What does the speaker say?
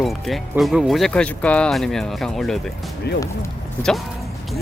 물어볼게. 얼굴 모자이크 해줄까? 아니면 그냥 올려도 돼? 올려, 올려. 진짜?